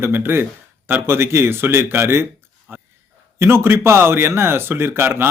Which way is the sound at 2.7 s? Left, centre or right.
Right.